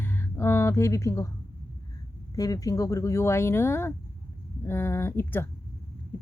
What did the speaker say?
Baby finger. Baby finger. 그리고 요 아이는 입전.